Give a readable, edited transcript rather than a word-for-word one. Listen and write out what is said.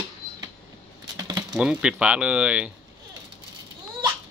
หมุนปิดฝาเลย